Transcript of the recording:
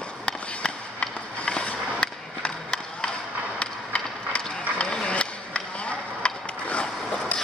Excellent job. That's it, excellent job.